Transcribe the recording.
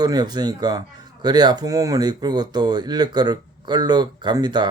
돈이 없으니까 그래 아픈 몸을 이끌고 또 인력거를 끌러 갑니다.